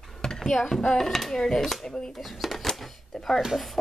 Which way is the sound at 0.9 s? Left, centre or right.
Centre.